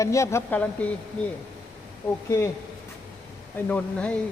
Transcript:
เงียบครับการันตีนี่ โอเค ไอ้นนท์ให้